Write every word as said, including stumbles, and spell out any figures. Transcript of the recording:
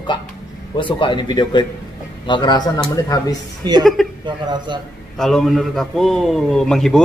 Suka. Gue suka ini video klip. Nggak kerasa enam menit habis. Iya, nggak kerasa. Kalau menurut aku menghibur.